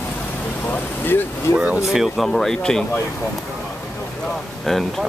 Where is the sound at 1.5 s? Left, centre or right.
Centre.